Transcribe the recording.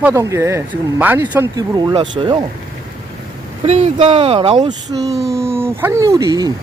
하던 게 지금 12,000깁으로 올랐어요. 그러니까 라오스 환율이